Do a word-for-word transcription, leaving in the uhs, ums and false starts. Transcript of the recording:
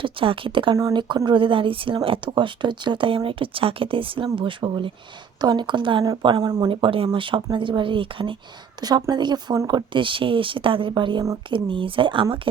একটু চা খেতে, কারণ অনেকক্ষণ রোদে দাঁড়িয়েছিলাম, এত কষ্ট হচ্ছিলো, তাই আমরা একটু চা খেতে এসেছিলাম বসবো বলে। তো অনেকক্ষণ দাঁড়ানোর পর আমার মনে পড়ে আমার স্বপ্নাদির বাড়ি এখানে। তো স্বপ্নাদিকে ফোন করতে সে এসে তাদের বাড়ি আমাকে নিয়ে যায়, আমাকে।